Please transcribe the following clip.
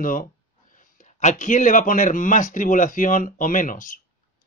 ¿A quién le va a poner más tribulación o menos?